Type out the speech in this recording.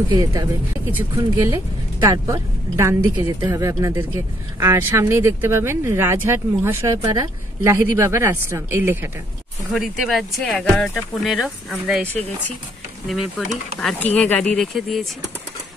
ঢুকে যেতে হবে। কিছুক্ষণ গেলে তারপর ডান দিকে যেতে হবে আপনাদেরকে। আর সামনেই দেখতে পাবেন রাজহাট মহাশয়পাড়া লাহিড়ী বাবার আশ্রম, এই লেখাটা। ঘড়িতে বাজছে 11:15, আমরা এসে গেছি, নেমে পড়ি। পার্কিং এ গাড়ি রেখে দিয়েছি।